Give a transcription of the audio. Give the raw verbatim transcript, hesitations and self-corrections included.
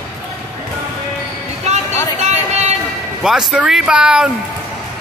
You got this, Diamond! Watch the rebound.